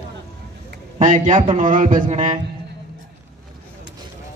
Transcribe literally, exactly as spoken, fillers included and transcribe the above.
அண்ணே, கேப்டன் ஒரு ஆள் பேசுங்கண்ணே.